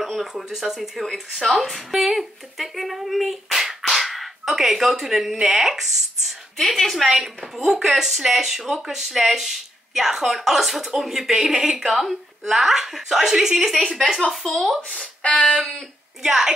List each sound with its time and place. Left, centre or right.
0.0 s speech: centre
13.7 s speech: centre
15.2 s a sound: left
16.2 s a woman's voice: centre